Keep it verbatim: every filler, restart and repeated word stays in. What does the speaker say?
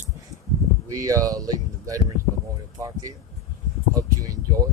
We are leaving the Veterans Memorial Park here. Hope you enjoy.